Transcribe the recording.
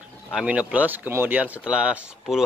Amino Plus, kemudian setelah 10